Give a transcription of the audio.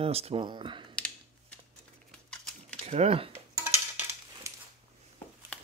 Last one. Okay.